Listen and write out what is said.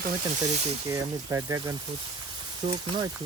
તો વચન કરી હતી કે અમિતભાઈ ડ્રેગન ફ્રૂટ ચૂક ન થયું.